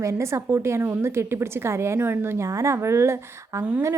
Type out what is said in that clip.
എന്നെ സപ്പോർട്ട് ചെയ്യാനും ഒന്ന് കെട്ടിപ്പിടിച്ച് കരയാനുമായിരുന്നു. ഞാൻ അവളിൽ അങ്ങനെ.